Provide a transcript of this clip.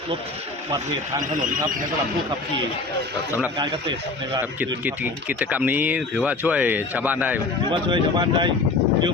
ลดอุบัติเหตุทางถนนครับใช้สำหรับผู้ขับขี่ ครับสำหรับ การเกษตรครับในเวลา ครับ กิจกรรมนี้ถือว่าช่วยชาวบ้านได้ ถือว่าช่วยชาวบ้านได้เยอะ